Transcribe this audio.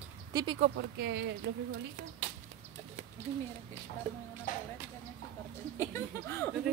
Típico porque los frijolitos. Mira que estamos en una pobreza que han hecho. Los